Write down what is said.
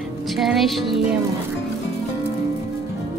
Chinese Yema.